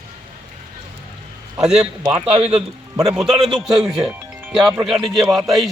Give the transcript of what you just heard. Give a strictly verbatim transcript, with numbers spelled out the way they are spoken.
આજે વાત આવી તો મને પોતાને દુઃખ થયું છે કે આ પ્રકારની જે વાત આવી.